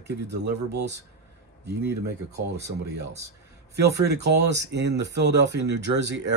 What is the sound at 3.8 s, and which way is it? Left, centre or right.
Speech, right.